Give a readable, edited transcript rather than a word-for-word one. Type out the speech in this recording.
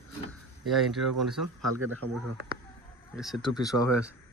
এয়া interior condition ভালকৈ দেখাব। এই চিটটো পিছোৱা হৈ আছে।